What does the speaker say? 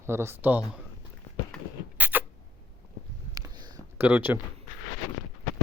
Розтало. Короче.